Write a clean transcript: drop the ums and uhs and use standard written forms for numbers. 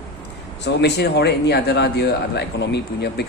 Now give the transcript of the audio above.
So mesin Horek ini adalah, dia adalah ekonomi punya.